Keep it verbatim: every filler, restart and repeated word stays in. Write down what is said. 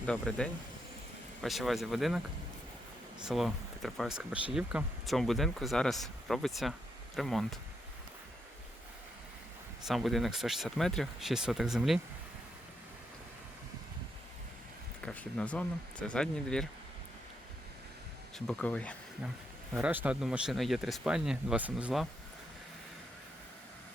Добрий день. Вашій увазі будинок, село Петропавлівська Борщагівка. В цьому будинку зараз робиться ремонт. Сам будинок сто шістдесят метрів, шість соток землі. Така вхідна зона, це задній двір чи боковий. Да. Гараж на одну машину, є три спальні, два санузла.